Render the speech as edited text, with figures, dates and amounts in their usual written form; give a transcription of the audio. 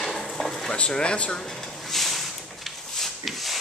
Question and answer.